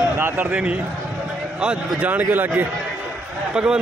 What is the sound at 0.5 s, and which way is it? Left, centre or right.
A man's voice, right.